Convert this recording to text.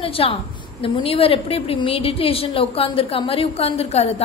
இந்த முனிவர் எப்படி எப்படி மெடிடேஷன்ல உட்கார்ந்துருக்க மாதிரி உட்கார்ந்துருக்காரு.